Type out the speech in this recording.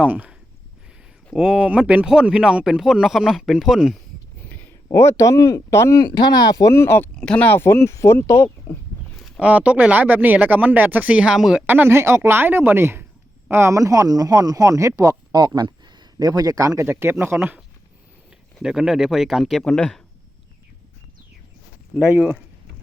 น้อง โอ้ มันเป็นโพนพี่น้อง เป็นโพนเนาะครับเนาะ เป็นโพน โอ้ ตอนถ้าหน้าฝนออก ถ้าหน้าฝน ฝนตก ตกหลายๆ แบบนี้ แล้วก็มันแดดสัก 4-5 มื้อ อันนั้นให้ออกหลายเด้อบ่นี่ มันฮ้อน ฮ้อน ฮ้อน เห็ดปวกออกนั่น เดี๋ยวพ่อใหญ่การก็จะเก็บเนาะครับเนาะ เดี๋ยวกันเด้อ เดี๋ยวพ่อใหญ่การเก็บกันเด้อ ได้อยู่